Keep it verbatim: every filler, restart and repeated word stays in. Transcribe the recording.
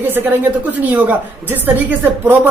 से करेंगे तो कुछ नहीं होगा। जिस तरीके से प्रॉपर।